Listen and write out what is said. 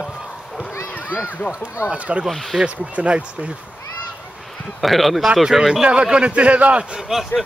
Yes, you got football. That's got to go on Facebook tonight, Steve. Hang on, it's still going. Never going to do that.